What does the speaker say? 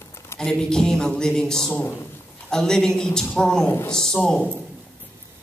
And it became a living soul, a living eternal soul.